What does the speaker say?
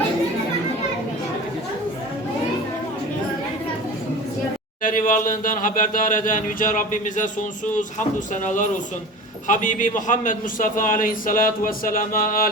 Varlığından haberdar eden Yüce Rabbimize sonsuz hamdü senalar olsun. Habibi Muhammed Mustafa aleyhissalatu vesselama.